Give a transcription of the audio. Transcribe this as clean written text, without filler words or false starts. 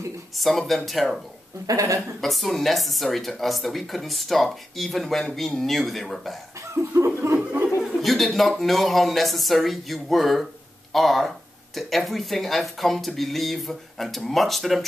Some of them terrible, but so necessary to us that we couldn't stop even when we knew they were bad. You did not know how necessary you were, are, to everything I've come to believe and to much that I'm